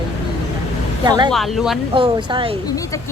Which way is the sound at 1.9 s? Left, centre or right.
Centre.